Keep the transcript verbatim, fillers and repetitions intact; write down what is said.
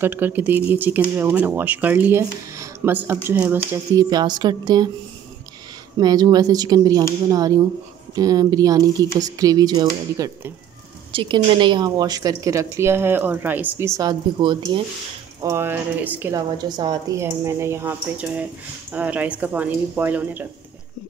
Cut करके दे दिए। Chicken जो है वो मैंने वॉश कर लिया है। बस अब जो है बस जैसे ये प्याज कटते हैं, मैं जो वैसे चिकन बिरयानी बना रही हूँ, बिरयानी की बस ग्रेवी जो है वो रेडी करते हैं। चिकन मैंने यहाँ वॉश करके रख लिया है और राइस भी साथ भिगो दिए हैं। और इसके अलावा जो साथ ही है मैंने यहाँ पे जो है राइस का पानी भी बॉयल होने रख दिया।